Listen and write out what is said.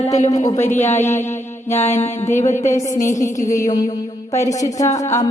എല്ലാത്തിലും ഉപരിയായി ഞാൻ ദൈവത്തെ സ്നേഹിക്കുകയും പരിശുദ്ധ.